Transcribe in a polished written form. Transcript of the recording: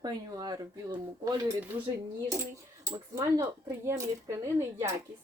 Пенюар в білому кольорі, дуже ніжний, максимально приємні тканини, якісні.